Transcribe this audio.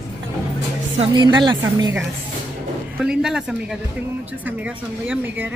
Son lindas las amigas. Son lindas las amigas. Yo tengo muchas amigas, son muy amigueras.